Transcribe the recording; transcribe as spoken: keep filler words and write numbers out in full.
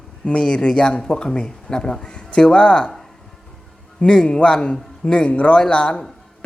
มีหรือยังพวกเขมรนะพี่น้องถือว่า หนึ่ง วัน หนึ่งร้อย ล้าน